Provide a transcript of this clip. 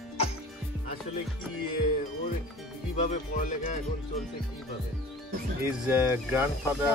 আসলে কি ওর কিভাবে পড়ালেখা এখন চলছে, কিভাবে? His grandfather.